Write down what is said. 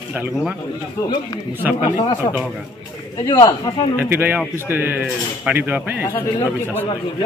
ଡାଲଗୁମା, ମୂଷାପାଲି ଆଉ ଡହଗାଁ। ଏଥିଲାଗି ଅଫିସକେ ପାଣି ଦେବା ପାଇଁ ରବି ଚାଷ।